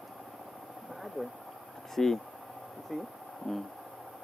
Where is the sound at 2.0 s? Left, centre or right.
Centre.